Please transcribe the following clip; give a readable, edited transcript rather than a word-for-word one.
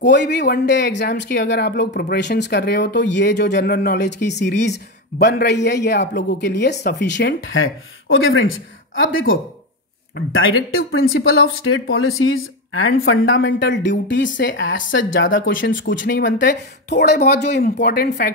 कोई भी one day exams की अगर आप लोग प्रिपरेशंस कर रहे हो तो ये जो जनरल नॉलेज की सीरीज बन रही है ये आप लोगों के लिए सफिशिएंट है। ओके फ्रेंड्स, अब देखो directive principle of state policies and fundamental duties से एज सच ज़्यादा क्वेश्चंस कुछ नहीं बनते, थोड़े बहुत जो इंपॉर्टेंट फैक्ट।